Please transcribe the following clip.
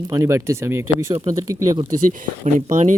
পানি বাড়তেছে। আমি একটা বিষয় আপনাদেরকে ক্লিয়ার করতেছি, মানে পানি।